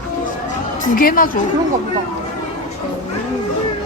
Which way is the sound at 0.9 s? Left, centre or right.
Left.